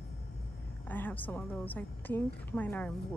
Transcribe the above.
I have some of those. I think mine are in blue.